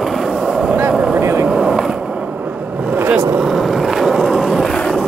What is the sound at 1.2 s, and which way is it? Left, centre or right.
Vehicle, right.